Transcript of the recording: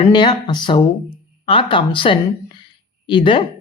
അസൗ, ആ കംസൻ ഇത്.